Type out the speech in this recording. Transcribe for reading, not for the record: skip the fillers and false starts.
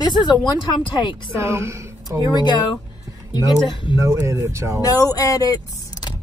This is a one-time take, so here we go. You get to No edits, y'all. No edits.